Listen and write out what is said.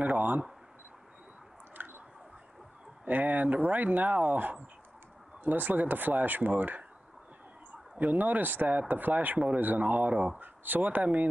It on. And right now, let's look at the flash mode. You'll notice that the flash mode is in auto. So what that means